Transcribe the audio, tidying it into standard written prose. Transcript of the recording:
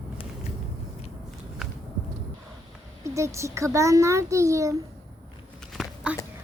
Bir dakika, ben neredeyim? Ay.